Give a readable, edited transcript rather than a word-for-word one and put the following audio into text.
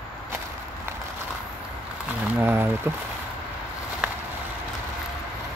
Ayan na ito.